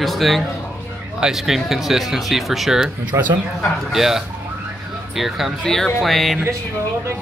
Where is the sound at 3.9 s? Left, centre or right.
Centre.